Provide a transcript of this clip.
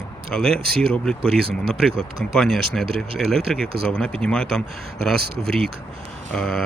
Але всі роблять по-різному. Наприклад, компанія Schneider Electric, я казав, вона піднімає там раз в рік.